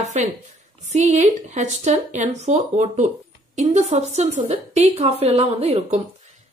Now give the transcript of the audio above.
Caffeine C8H10N4O2. இந்த substance வந்து tea காஃபிலெல்லாம் வந்து இருக்கும்.